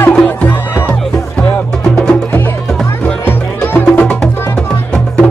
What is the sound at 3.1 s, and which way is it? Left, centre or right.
Music, left.